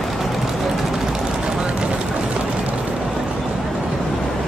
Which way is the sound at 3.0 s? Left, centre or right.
Centre.